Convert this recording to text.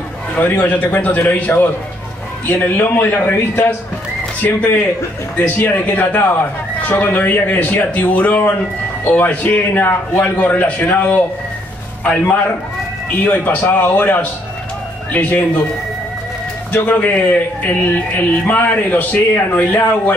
Rodrigo, yo te cuento, te lo hice a vos. Y en el lomo de las revistas siempre decía de qué trataba. Yo cuando veía que decía tiburón o ballena o algo relacionado al mar, iba y pasaba horas leyendo. Yo creo que el mar, el océano, el agua,